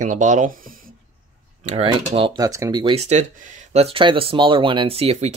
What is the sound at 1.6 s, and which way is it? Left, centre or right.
Speech, right.